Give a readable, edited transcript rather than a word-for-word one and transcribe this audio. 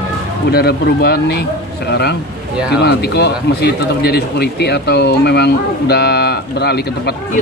Udah ada perubahan nih sekarang. Ya, gimana Tiko, masih tetap jadi security atau memang udah beralih ke tempat?